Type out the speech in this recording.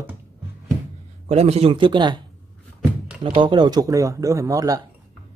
Có lẽ mình sẽ dùng tiếp cái này, nó có cái đầu trục đây rồi, đỡ phải mót lại.